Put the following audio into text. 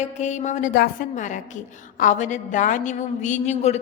ഒക്കെയും അവന് ദാസന്മാരാക്കി. അവന് ധാന്യവും വീഞ്ഞും കൊടുത്തു.